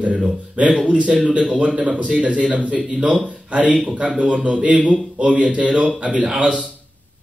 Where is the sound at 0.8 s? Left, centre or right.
Right.